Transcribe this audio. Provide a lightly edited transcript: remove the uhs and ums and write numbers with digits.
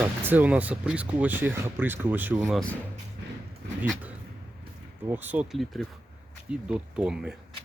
Так, це у нас оприскувачі. Оприскувачі у нас від 200 літрів і до тонни.